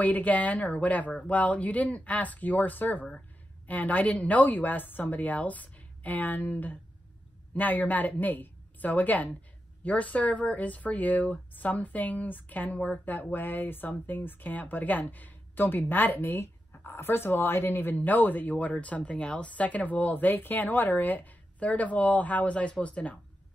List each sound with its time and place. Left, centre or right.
0.0 s speech: left